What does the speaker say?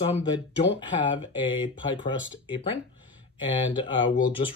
Some that don't have a piecrust apron, and we'll just